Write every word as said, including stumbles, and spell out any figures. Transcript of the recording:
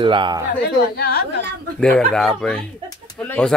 La... De verdad, pues. O sea,